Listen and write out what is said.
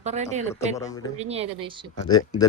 അപ്പുറത്തെ പറമ്പില് ഏകദേശം. അതെ.